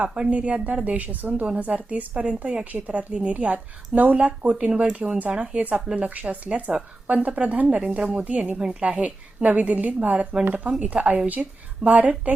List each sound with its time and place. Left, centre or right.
0.0 s a woman's voice: right
2.7 s a woman's voice: right